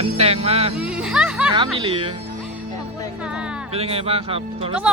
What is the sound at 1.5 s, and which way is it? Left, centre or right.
Speech, centre.